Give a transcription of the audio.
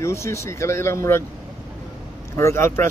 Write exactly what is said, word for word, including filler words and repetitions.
U C C kana ilang murag murag alfresco.